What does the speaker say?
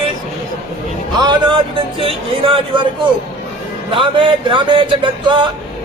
ఆనాటి నుంచి ఈనాటి వరకు గ్రామే గ్రామే చ గత్వా.